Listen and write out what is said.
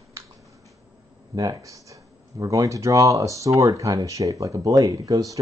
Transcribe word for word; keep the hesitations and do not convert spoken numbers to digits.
Next, we're going to draw a sword kind of shape, like a blade. It goes straight.